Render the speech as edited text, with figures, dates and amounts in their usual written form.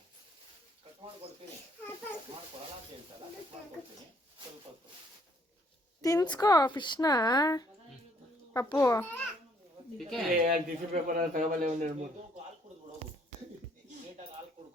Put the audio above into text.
ತಿನ್ಸ್ಕೋ ಫಿಶ್ನ Appu. Tissue paper ತಗೊಬಲ್ಲೆ ಒಂದೆರಡು ಮೂರು.